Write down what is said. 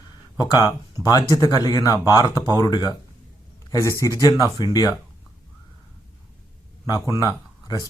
ఒక బాధ్యత కలిగిన భారత పౌరుడిగా, as a citizen of India నాకున్న.